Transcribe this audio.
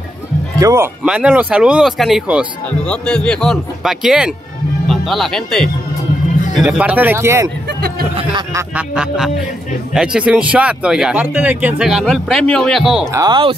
¿Qué hubo? Manden los saludos, canijos. Saludotes, viejón. ¿Pa' quién? Pa' toda la gente. ¿De parte de quién? Échese un shot, oiga. De parte de quien se ganó el premio, viejo. Ah,